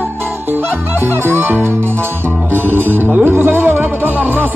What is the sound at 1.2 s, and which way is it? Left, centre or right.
Music, right.